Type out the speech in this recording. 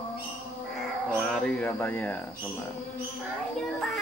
Lari katanya senang.